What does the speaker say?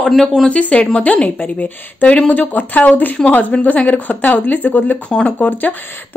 ଅନ୍ୟ କୌଣସି ସେଡ୍ ମଧ୍ୟ ନେଇପାରିବେ। ତ ଏଇଠି ମୁଁ ଯେଉଁ କଥା ହେଉଥିଲି, ମୋ ହଜବେଣ୍ଡଙ୍କ ସାଙ୍ଗରେ କଥା ହେଉଥିଲି, ସେ କହୁଥିଲେ କ'ଣ କରୁଛ? ତ।